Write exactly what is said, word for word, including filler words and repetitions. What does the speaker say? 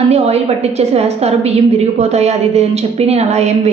మంది ఆయిల్ పట్టించేసి వేస్తారు, బియ్యం విరిగిపోతాయి అది ఇది అని చెప్పి. నేను అలా ఏం.